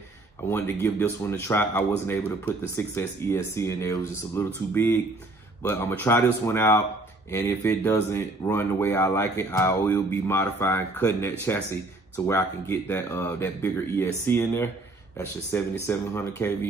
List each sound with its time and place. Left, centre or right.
0.4 s speech: centre
5.6 s speech: centre